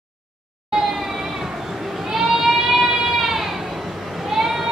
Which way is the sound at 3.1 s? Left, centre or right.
Centre.